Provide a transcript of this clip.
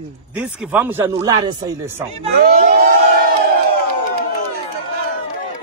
Disse que vamos anular essa eleição.